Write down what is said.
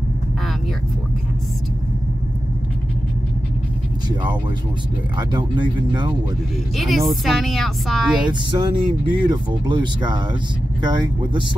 You're at forecast. She always wants to do it. I don't even know what it is. It is sunny outside. Yeah, it's sunny, beautiful blue skies, okay, with a